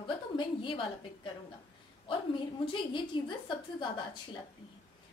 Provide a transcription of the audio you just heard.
होगा तो मैं ये वाला पिक करूंगा और मुझे ये चीज़ें सबसे ज़्यादा अच्छी लगती हैं।